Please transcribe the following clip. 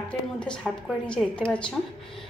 পাত্রের মধ্যে সার্ভ করে নিয়েছি, দেখতে পাচ্ছ।